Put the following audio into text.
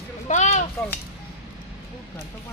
Pentol.